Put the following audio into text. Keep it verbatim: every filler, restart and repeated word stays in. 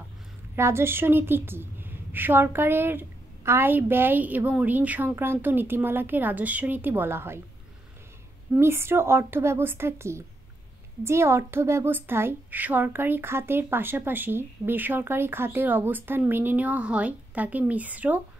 রাজস্ব নীতি কী? সরকারের আয়, ব্যয় এবং ঋণ সংক্রান্ত নীতিমালাকে রাজস্ব নীতি বলা হয়। মিশ্র অর্থব্যবস্থা কী? যে অর্থব্যবস্থায় সরকারি খাতের পাশাপাশি বেসরকারি খাতের অবস্থান মেনে নেওয়া হয় তাকে মিশ্র।